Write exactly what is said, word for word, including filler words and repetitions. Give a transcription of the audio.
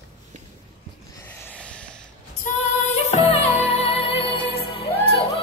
Turn your face.